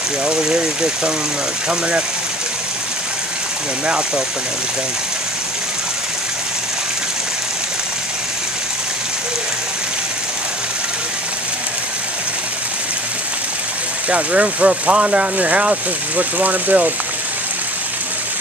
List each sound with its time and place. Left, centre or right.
0.2 s speech: centre
14.0 s speech: right